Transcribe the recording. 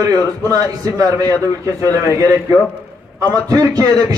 Görüyoruz. Buna isim vermeye ya da ülke söylemeye gerek yok. Ama Türkiye'de bir